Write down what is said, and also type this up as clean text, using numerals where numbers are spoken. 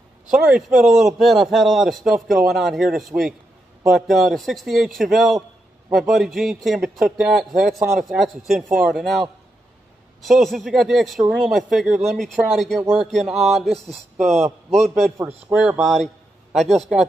Sorry it's been a little bit. I've had a lot of stuff going on here this week. But the 68 Chevelle, my buddy Gene came and took that. That's on its, actually it's in Florida now. So since we got the extra room, I figured let me try to get working on this is the load bed for the square body. I just got